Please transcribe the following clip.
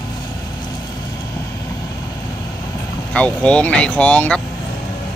เข้าโค้งในคลองครับ